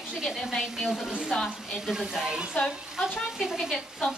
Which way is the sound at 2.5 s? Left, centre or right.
Left.